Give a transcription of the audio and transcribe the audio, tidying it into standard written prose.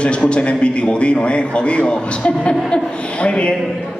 Escuchen en Vitigudino, jodidos. Muy bien.